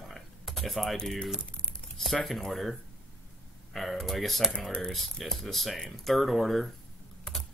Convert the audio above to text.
If I do second order, or well, I guess second order is the same. Third order,